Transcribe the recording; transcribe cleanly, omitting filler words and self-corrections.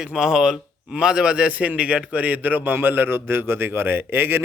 মহল মাঝে মাঝে সিন্ডিকেট করে দ্রব্যমূল্যের ঊর্ধ্বগতি করে। এগিয়ে।